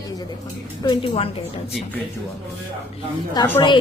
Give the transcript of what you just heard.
এই যে দেখুন, 21 ক্যারেট আছে। জি, 21। তারপরে।